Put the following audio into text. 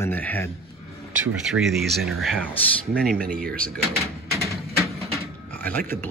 That had two or three of these in her house many, many years ago. I like the blue.